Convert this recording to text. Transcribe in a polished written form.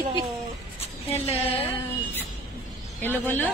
Hello hello বলো।